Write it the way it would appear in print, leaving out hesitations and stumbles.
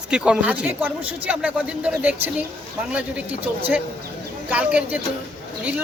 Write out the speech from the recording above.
কি কর্মসূচি? আজকে কর্মসূচি আমরা কদিন ধরে দেখছি বাংলা জুড়ে কি চলছে। কালকের যে।